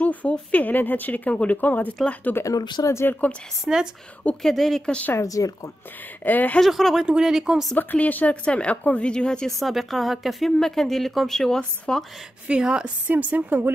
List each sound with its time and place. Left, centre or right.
0.0 s speech: left
2.4 s speech: left
2.9 s speech: left
3.6 s speech: centre
4.4 s a woman's voice: centre
4.8 s speech: centre
5.2 s speech: left
6.2 s speech: left
6.6 s a woman's voice: centre
7.7 s speech: left; by 9.5 s centre
9.6 s a woman's voice: centre
12.4 s speech: centre
13.1 s a woman's voice: right